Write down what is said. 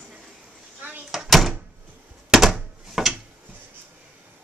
Mommy.